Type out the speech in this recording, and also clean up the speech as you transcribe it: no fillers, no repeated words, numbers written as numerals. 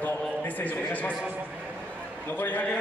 メッセージお願いします。残り。